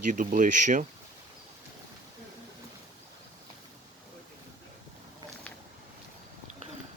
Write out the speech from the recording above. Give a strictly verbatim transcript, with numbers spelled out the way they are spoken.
Підійду ближче.